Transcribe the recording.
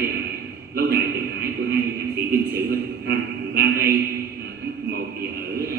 Lâu đài tình ái của hai nhạc sĩ Vinh Sử và Trần Thanh. 13 tây tháng 1 thì ở.